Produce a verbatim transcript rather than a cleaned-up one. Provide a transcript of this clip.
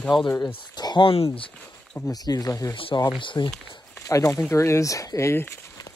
Tell there is tons of mosquitoes out here. So obviously, I don't think there is a